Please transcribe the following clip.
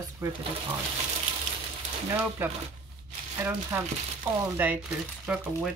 Just rip it apart. No problem. I don't have all day to struggle with.